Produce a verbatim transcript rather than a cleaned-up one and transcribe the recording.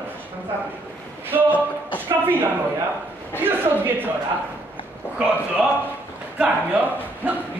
To szkapina moja, już od wieczora. Chodzą, karmią, no.